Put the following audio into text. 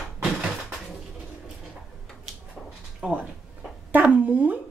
Olha, tá muito.